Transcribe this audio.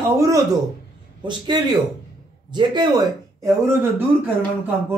અવરોધો, મુશ્કેલીઓ જે કંઈ હોય એ અવરોધો દૂર કરવાનું કામ.